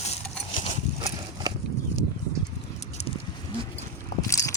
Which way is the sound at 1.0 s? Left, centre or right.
Centre.